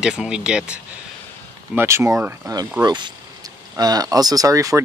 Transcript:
Definitely get much more growth. Also, sorry for